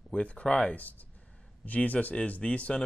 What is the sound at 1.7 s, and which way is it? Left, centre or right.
Speech, left.